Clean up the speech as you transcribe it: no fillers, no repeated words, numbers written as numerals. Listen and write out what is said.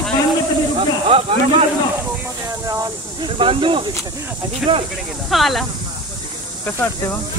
हा आला. कसं वाटतंय मग?